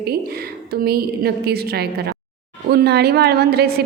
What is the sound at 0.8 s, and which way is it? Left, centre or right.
A woman's voice, right.